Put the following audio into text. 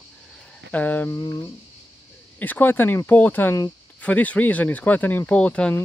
It's quite an important, for this reason, it's quite an important